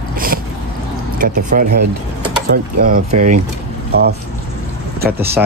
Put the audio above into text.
Got the front hood, front fairing off. Got the side.